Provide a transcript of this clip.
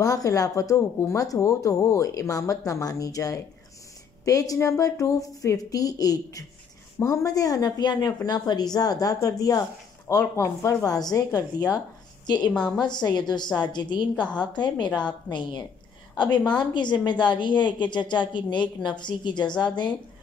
वहाँ खिलाफत व हुकूमत हो तो हो, इमामत न मानी जाए। Page number 258। Mohammad हनफिया ने अपना फरीज़ा अदा कर दिया और कौम पर वाज़ेह कर दिया कि इमामत सैयदुस्साजिदीन का हक़ है, मेरा हक़ नहीं है। अब इमाम की ज़िम्मेदारी है कि चचा की नेक नफ्सी की जज़ा दें।